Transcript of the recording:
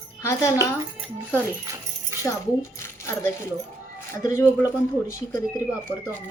हा झाला, सॉरी, शाबू अर्धा किलो. अद्रजी बाबूला पण थोडीशी कधीतरी वापरतो आम्ही.